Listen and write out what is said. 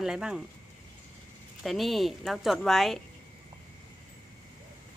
อะไรบ้าง แต่นี่เราจดไว้